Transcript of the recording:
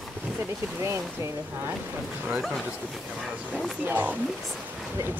He said if it rains really hard. Right now, just get the cameras. Where's the arms? It's